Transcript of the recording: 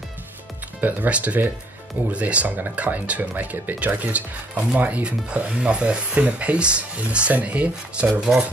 But the rest of it, all of this, I'm going to cut into and make it a bit jagged. I might even put another thinner piece in the centre here, so rather